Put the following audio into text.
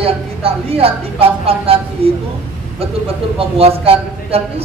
Yang kita lihat di Pampang nanti itu betul-betul memuaskan dan.